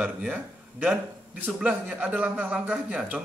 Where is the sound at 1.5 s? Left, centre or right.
Centre.